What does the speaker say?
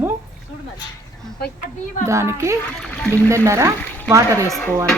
దానికి బిందెన్నర వాటర్ వేసుకోవాలి.